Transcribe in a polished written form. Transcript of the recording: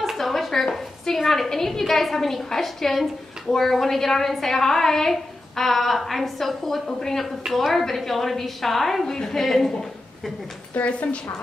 So much for sticking around. If any of you guys have any questions or want to get on and say hi, I'm so cool with opening up the floor, but if y'all want to be shy, we can. There is some chat.